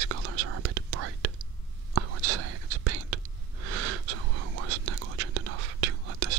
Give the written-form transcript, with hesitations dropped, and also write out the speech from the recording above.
These colors are a bit bright. I would say it's paint. So who was negligent enough to let this